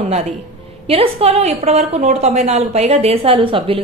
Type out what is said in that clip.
ఉన్నది. యునెస్కోలో ఇప్పటివరకు 194 పైగా దేశాలు సభ్యులు.